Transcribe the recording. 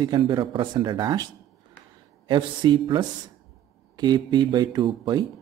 Can be represented as Fc plus Kp by 2 pi.